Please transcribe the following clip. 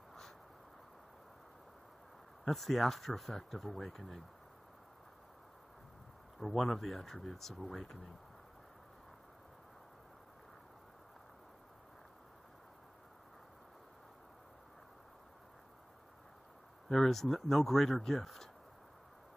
That's the after effect of awakening, or one of the attributes of awakening. There is no greater gift.